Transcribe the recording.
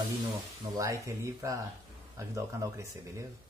Ali no like ali pra ajudar o canal a crescer, beleza?